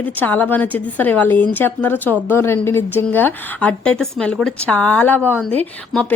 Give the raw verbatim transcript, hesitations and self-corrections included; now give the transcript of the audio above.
చాలా బాగా నచ్చింది. సరే, వాళ్ళు ఏం చేస్తున్నారో చూద్దాం రండి. నిజంగా అట్టు అయితే స్మెల్ కూడా చాలా బాగుంది. మా.